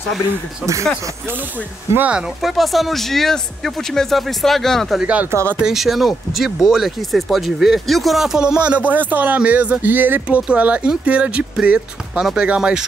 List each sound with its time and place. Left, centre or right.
2.0 s speech: centre
2.4 s speech: centre
5.0 s speech: centre
5.3 s speech: right
5.6 s speech: centre